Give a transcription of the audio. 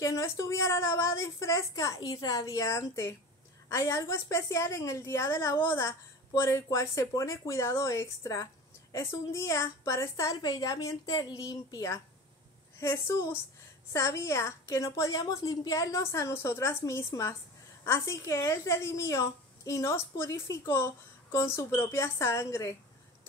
Que no estuviera lavada y fresca y radiante. Hay algo especial en el día de la boda por el cual se pone cuidado extra. Es un día para estar bellamente limpia. Jesús sabía que no podíamos limpiarnos a nosotras mismas, así que Él redimió y nos purificó con su propia sangre.